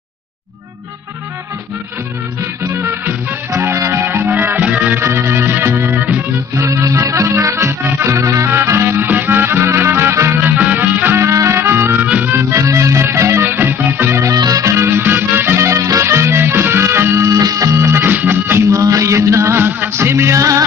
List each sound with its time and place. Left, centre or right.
2.6 s music: right
5.0 s music: right
6.5 s music: right
10.5 s music: right
12.6 s music: right
14.3 s music: right
17.3 s music: right
18.7 s music: right